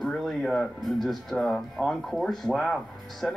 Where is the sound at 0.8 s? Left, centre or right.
Centre.